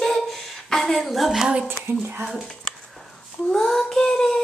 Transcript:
And I love how it turned out. Look at it.